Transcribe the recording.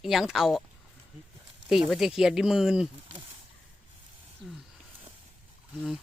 อิหยังเฒ่า ตีว่าจะเขียดดิหมื่น